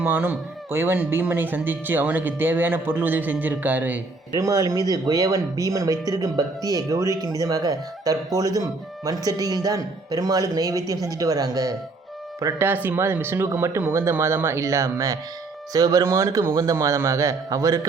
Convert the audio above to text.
பெருமானும் குயவன் பீமனை சந்தித்து அவனுக்கு தேவையான பொருள் உதவி செஞ்சிருக்காரு. பெருமாள் மீது குயவன் பீமன் வைத்திருக்கும் பக்தியை கௌரவிக்கும் விதமாக தற்பொழுதும் மண் சட்டியில்தான் பெருமாளுக்கு நைவேத்தியம் செஞ்சுட்டு வராங்க. புரட்டாசி மாதம் விஷ்ணுவுக்கு மட்டும் உகந்த மாதமாக இல்லாமல் சிவபெருமானுக்கு உகந்த மாதமாக அவருக்கு.